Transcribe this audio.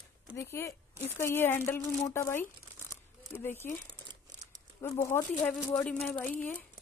देखिए इसका ये हैंडल भी मोटा भाई, ये देखिए वो बहुत ही हैवी बॉडी में है भाई ये।